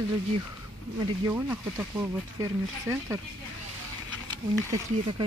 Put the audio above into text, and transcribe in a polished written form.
В других регионах вот такой вот фермер-центр. У них такая.